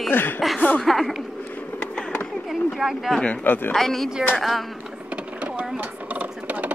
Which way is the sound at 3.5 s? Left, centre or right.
Left.